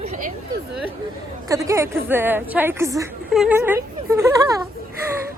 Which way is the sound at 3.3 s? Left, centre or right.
Centre.